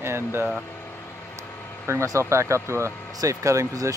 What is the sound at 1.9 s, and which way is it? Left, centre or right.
A man's voice, right.